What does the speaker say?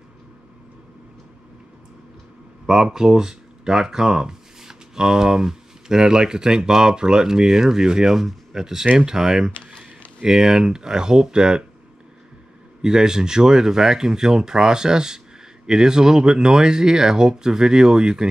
bobkloes.com. And I'd like to thank Bob for letting me interview him at the same time. And I hope that you guys enjoy the vacuum kiln process. It is a little bit noisy. I hope the video you can